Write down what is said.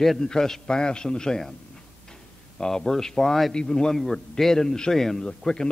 Dead in trespass and sin. Verse 5, even when we were dead in sin, quickened